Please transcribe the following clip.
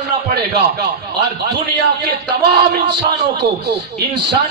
पड़ेगा और दुनिया के तमाम इंसानों को इंसान।